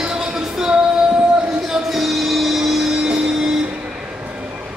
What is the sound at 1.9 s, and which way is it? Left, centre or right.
Music, centre.